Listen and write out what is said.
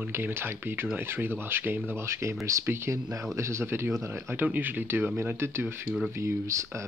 Gamertag Bedrew 93, the Welsh Gamer is speaking. Now, this is a video that I don't usually do. I mean, I did do a few reviews.